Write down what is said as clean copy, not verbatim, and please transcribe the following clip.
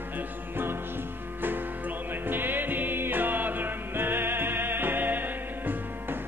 As much from any other man.